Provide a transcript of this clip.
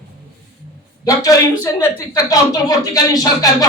Doctor ইউনূসের নেতৃত্বে একটা অন্তর্বর্তীকালীন সরকার।